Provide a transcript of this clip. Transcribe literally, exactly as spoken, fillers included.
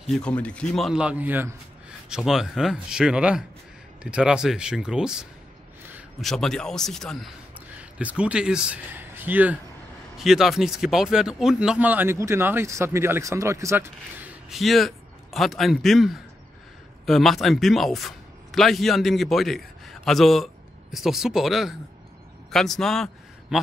Hier kommen die Klimaanlagen her. Schau mal, hä? Schön, oder? Die Terrasse schön groß. Und schaut mal die Aussicht an. Das Gute ist, hier, hier darf nichts gebaut werden. Und nochmal eine gute Nachricht, das hat mir die Alexandra heute gesagt. Hier hat ein B I M, äh, macht ein B I M auf. Gleich hier an dem Gebäude. Also ist doch super, oder? Ganz nah.